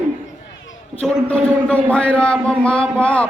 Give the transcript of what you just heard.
ছোট্ট ছোট্ট ভাইরা বা মা বাপ।